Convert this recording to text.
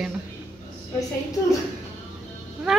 Vai sair tudo.